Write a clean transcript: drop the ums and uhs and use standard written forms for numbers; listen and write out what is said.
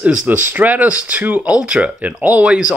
Is the Stratus 2 Ultra, an always